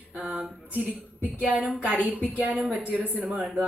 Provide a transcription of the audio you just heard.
ചിരിപ്പിക്കാനും കരയിപ്പിക്കാനും പറ്റിയൊരു സിനിമ കണ്ടു.